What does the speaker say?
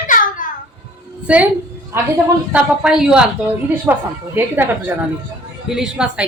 Same আগে যখন তার পাপা ইউ আনতো, ইলিশ মাছ আনতো, হে কি দেখাতো জানা নি, ইলিশ মাছ খাই।